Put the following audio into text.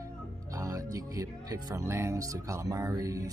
You can pick from lambs to calamari,